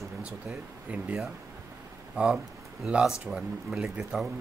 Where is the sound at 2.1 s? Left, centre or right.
Centre.